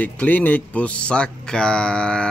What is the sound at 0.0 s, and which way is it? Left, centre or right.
Speech, left.